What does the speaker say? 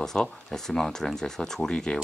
S mount 렌즈에서 조리개.